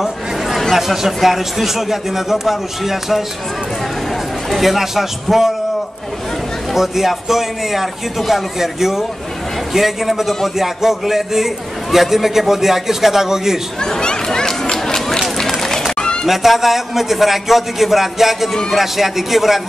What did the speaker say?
Να σας ευχαριστήσω για την εδώ παρουσία σας και να σας πω ότι αυτό είναι η αρχή του καλοκαιριού και έγινε με το ποντιακό γλέντι, γιατί είμαι και ποντιακής καταγωγής. Μετά θα έχουμε τη θρακιώτικη βραδιά και τη μικρασιατική βραδιά.